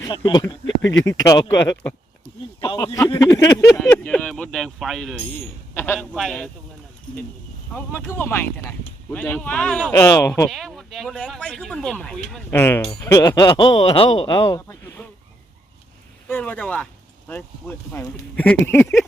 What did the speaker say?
กินเก่ากว่า ยิ่งเก่ายิ่งขึ้น เจอมดแดงไฟเลย แดงไฟตรงนั้นน่ะ เอามันคือบ่ใหม่แต่นะ มดแดงไฟ เอ้า มดแดงไฟคือมันบ่ใหม่ เออเอาเอาเอา เอ็นว่าจะว่า เฮ้ยเว้ยไป